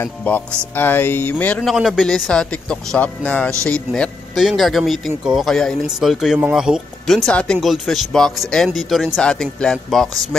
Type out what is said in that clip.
Box ay meron ako nabili sa TikTok shop na shade net. Ito yung gagamitin ko, kaya in-install ko yung mga hook dun sa ating goldfish box and dito rin sa ating plant box.